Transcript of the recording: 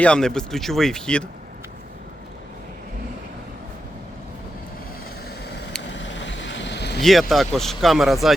Наявний безключовий вхід. Є також камера заднього.